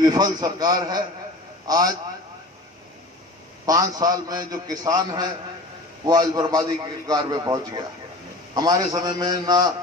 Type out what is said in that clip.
विफल सरकार है। आज 5 साल में जो किसान है वो आज बर्बादी के कगार पे पहुंच गया। हमारे समय में ना।